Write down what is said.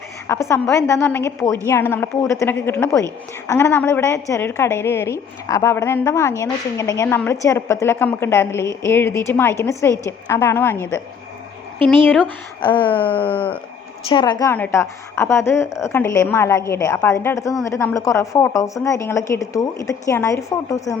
അപ്പോൾ സംഭവം എന്താണെന്ന് പറഞ്ഞെങ്കിൽ പൊരിയാണ്, നമ്മുടെ പൂരത്തിനൊക്കെ കിട്ടുന്ന പൊരി. അങ്ങനെ നമ്മളിവിടെ ചെറിയൊരു കടയിൽ കയറി. അപ്പോൾ അവിടെ നിന്ന് എന്താ വാങ്ങിയതെന്ന് വെച്ച് കഴിഞ്ഞിട്ടുണ്ടെങ്കിൽ നമ്മൾ ചെറുപ്പത്തിലൊക്കെ നമുക്കുണ്ടായിരുന്നില്ലേ എഴുതിയിട്ട് മായ്ക്കുന്ന സ്ലേറ്റ്, അതാണ് വാങ്ങിയത്. പിന്നെ ഈ ഒരു ചിറകാണ് കേട്ടോ. അപ്പോൾ അത് കണ്ടില്ലേ മാലാഖയുടെ. അപ്പോൾ അതിന്റെ അടുത്ത് നിന്നിട്ട് നമ്മൾ കുറേ ഫോട്ടോസും കാര്യങ്ങളൊക്കെ എടുത്തു. ഇതൊക്കെയാണ് ആ ഒരു ഫോട്ടോസ്.